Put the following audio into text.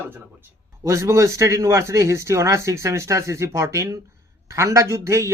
আলোচনা করছি। West Bengal State University History Honours 6 semester CC 14, ঠান্ডা যুদ্ধে।